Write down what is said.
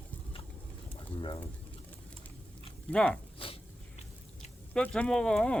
맛있네. 야, 또 처먹어.